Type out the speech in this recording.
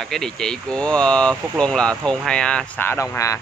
Cái địa chỉ của Phúc Luân là thôn 2A, xã Đông Hà,